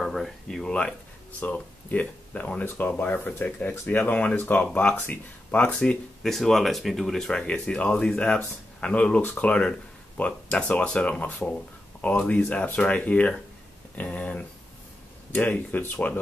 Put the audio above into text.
You like. So yeah, that one is called BioProtect X. The other one is called Boxy. Boxy, this is what lets me do this right here. See all these apps? I know it looks cluttered, but that's how I set up my phone. All these apps right here, and yeah, you could swap.